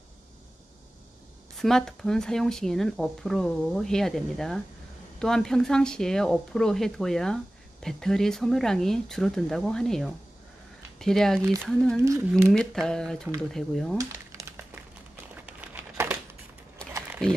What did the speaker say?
스마트폰 사용 시에는 off로 해야 됩니다. 또한 평상시에 off로 해둬야 배터리 소모량이 줄어든다고 하네요. 대략 이 선은 6m 정도 되고요. 이